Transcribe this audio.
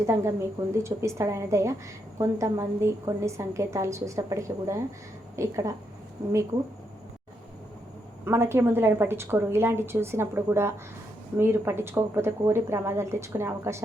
ఖచ్చితంగా మీకు ఉంది, చూపిస్తాడు ఆయన దయ. కొంతమంది కొన్ని సంకేతాలు చూసినప్పటికీ కూడా ఇక్కడ మీకు మనకేముందులని పట్టించుకోరు. ఇలాంటివి చూసినప్పుడు కూడా మీరు పట్టించుకోకపోతే కోరి ప్రమాదాలు తెచ్చుకునే అవకాశం.